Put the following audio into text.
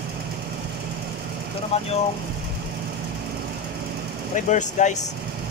Ito naman yung reverse guys.